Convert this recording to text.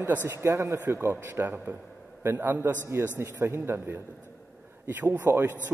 Dass ich gerne für Gott sterbe, wenn anders ihr es nicht verhindern werdet. Ich rufe euch zu.